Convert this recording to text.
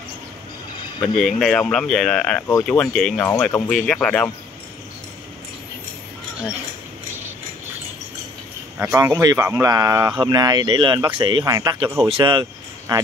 Bệnh viện đây đông lắm, vậy là cô chú anh chị ngồi ngoài công viên rất là đông. Con cũng hy vọng là hôm nay để lên bác sĩ hoàn tất cho cái hồ sơ.